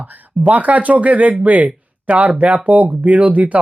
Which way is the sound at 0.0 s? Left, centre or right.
Right.